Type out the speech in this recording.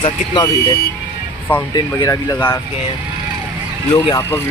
कितना भीड़ है, फाउंटेन वगैरह भी लगा रखे हैं लोग यहाँ पर।